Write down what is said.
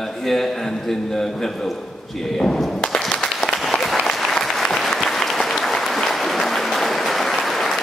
Here and in Glenville GAA.